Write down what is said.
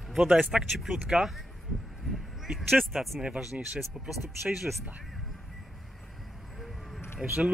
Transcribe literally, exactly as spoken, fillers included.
Woda jest tak cieplutka i czysta, co najważniejsze, jest po prostu przejrzysta. Także.